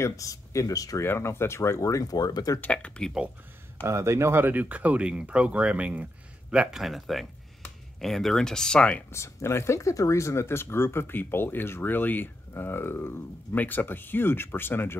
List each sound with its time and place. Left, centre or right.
0.0 s speech: left
1.0 s speech: left
3.0 s speech: centre
3.8 s speech: right
4.4 s speech: right; by 6.8 s centre
6.8 s speech: centre; by 9.0 s left
9.1 s speech: left
13.6 s speech: left